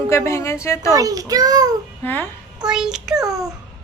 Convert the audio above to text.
মুখে ভেঙেছে তো। হ্যাঁ।